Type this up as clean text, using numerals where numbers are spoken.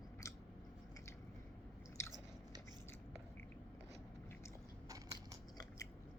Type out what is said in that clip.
(no speech)